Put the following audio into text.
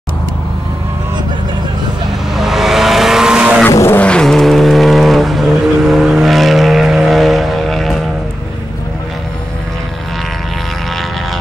(no speech)